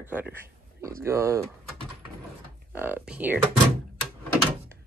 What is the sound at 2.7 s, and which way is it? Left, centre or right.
Speech, centre.